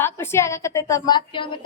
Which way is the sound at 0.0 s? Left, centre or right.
Centre.